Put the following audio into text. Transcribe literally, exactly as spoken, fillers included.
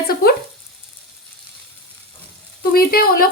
कूट. तुम्ही इथे ओलं.